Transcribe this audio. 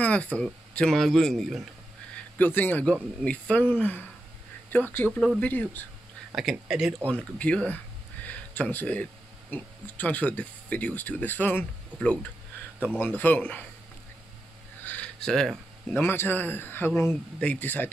My phone, to my room even. Good thing I got my phone to actually upload videos. I can edit on the computer, transfer the videos to this phone, upload them on the phone. So no matter how long they decide